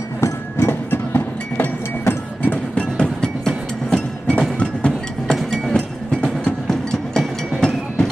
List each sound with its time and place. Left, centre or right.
0.2 s music: left
2.8 s music: centre
5.3 s music: centre
5.7 s music: centre